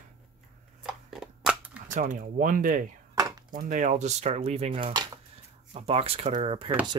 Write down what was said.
I'm telling you, one day I'll just start leaving a box cutter or a pair of scissors.